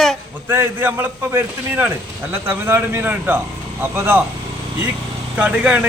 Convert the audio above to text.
മുത്തേ, ഇത് നമ്മളിപ്പോ വരുത്ത മീനാണ്, നല്ല തമിഴ്നാട് മീനാണ് കേട്ടോ. അപ്പൊ ദാ ഈ കടുകാണ്.